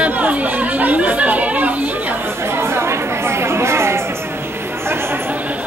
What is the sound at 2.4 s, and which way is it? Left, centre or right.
Chatter, right.